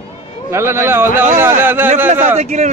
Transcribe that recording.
நல்லா நல்லா அவ்வளவுதான், அவ்வளவுதான், அதான், அதான், அதான். கீழே.